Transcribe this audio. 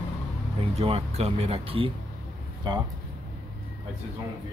Prendi uma câmera aqui, tá? Aí vocês vão ver.